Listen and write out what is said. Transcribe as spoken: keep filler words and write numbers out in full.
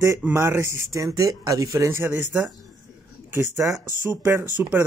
Más resistente, a diferencia de esta que está súper, súper.